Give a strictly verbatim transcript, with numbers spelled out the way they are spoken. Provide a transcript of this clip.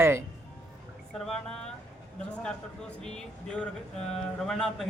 सर्वांना नमस्कार करतो. श्री देव रवळनाथ.